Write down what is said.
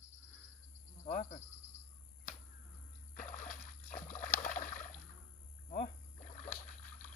Ó, cara. Ó.